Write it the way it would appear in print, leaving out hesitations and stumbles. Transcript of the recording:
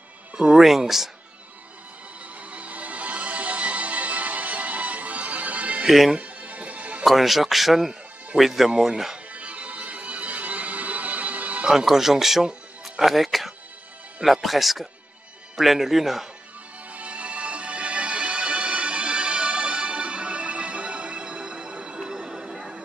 Rings in conjunction with the moon. En conjonction avec la presque pleine lune.